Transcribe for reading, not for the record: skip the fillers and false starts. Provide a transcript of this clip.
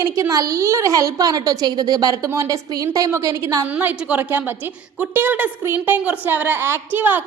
എനിക്ക് നല്ലൊരു ഹെൽപ്പാണ് കേട്ടോ ചെയ്തത്. ഭരത് മോന്റെ സ്ക്രീൻ ടൈമൊക്കെ എനിക്ക് നന്നായിട്ട് കുറയ്ക്കാൻ പറ്റി. കുട്ടികളുടെ സ്ക്രീൻ ടൈം കുറച്ച് അവരെ ആക്റ്റീവ്.